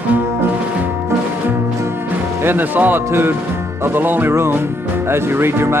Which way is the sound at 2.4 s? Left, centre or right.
Right.